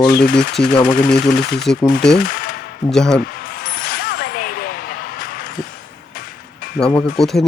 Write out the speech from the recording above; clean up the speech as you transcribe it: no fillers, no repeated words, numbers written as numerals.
Already দেখছি যে আমাকে নিয়ে চলে এসেছে কোনটে জাহান, আমাকে কোথায়।